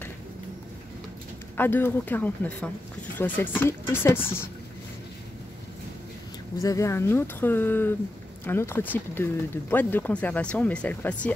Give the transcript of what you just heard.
À 2,49 €, hein, que ce soit celle-ci ou celle-ci. Vous avez un autre type de boîte de conservation, mais cette fois-ci